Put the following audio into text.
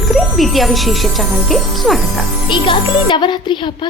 ವಿದ್ಯಾ ವಿಶೇಷ ಚಾನಲ್ಗೆ ಸ್ವಾಗತ. ಈಗಾಗಲೇ ನವರಾತ್ರಿ ಹಬ್ಬ.